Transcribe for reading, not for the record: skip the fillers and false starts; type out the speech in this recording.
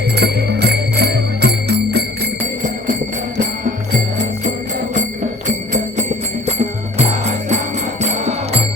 (no speech)